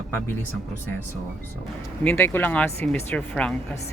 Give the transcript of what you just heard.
Pabilis ang proseso. So, hinintay ko lang nga si Mr. Frank kasi.